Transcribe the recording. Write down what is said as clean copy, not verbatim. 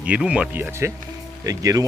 গেরু মাটি আছে, এই গেরু।